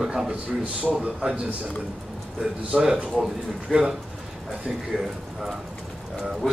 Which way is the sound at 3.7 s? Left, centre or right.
Centre.